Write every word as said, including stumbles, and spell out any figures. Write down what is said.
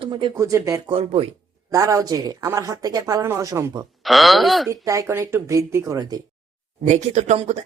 তোমাকে খুঁজে বের করবোই। দাঁড়াও জেরি, আমার হাত থেকে পালানো অসম্ভব। স্পিডটা এখন একটু বৃদ্ধি করে দিই। দেখি তো টম কোথায়।